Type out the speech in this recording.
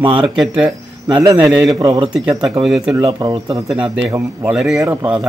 Market നല്ല നിലയിൽ പ്രവർത്തിക്കത്തക്ക വിധത്തിലുള്ള പ്രവർത്തനത്തിന് അദ്ദേഹം വളരെയേറെ പ്രാധാന്യം.